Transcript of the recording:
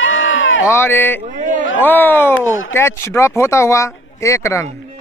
और ये ओ catch drop होता हुआ 1 रन।